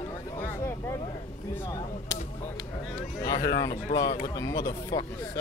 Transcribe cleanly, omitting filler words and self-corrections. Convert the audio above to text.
Out here on the block with the motherfucking.